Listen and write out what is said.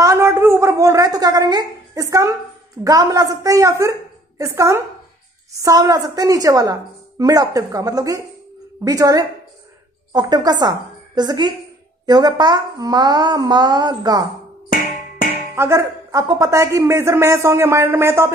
Note भी ऊपर बोल रहा है तो क्या करेंगे, इसका हम गा मिला सकते हैं या फिर इसका हम सा मिला सकते हैं, नीचे वाला मिड ऑक्टेव का, मतलब कि बीच वाले ऑक्टेव का सा। जैसे कि ये हो गया पा मा मा गा। अगर आपको पता है कि मेजर में है सॉन्ग या माइनर में है तो आप